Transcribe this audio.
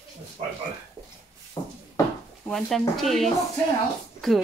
Want some cheese? Good.